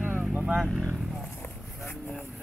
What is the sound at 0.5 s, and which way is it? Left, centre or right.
Speech, centre.